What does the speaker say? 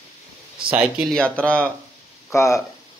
Cycle यात्रा का।